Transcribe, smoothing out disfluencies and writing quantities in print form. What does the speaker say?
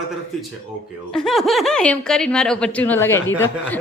તરફથી છે, ઓકે. એમ કરીને મારા ઉપર ચૂનો લગાવી દીધો.